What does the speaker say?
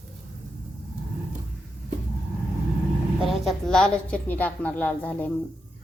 तर ह्याच्यात लालच चटणी टाकणार, लाल झाले म्हणून.